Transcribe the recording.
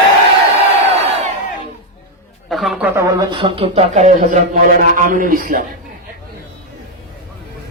এখন কথা বলবেন সংক্ষিপ্ত আকারে হযরত মাওলানা আমিনুল ইসলাম।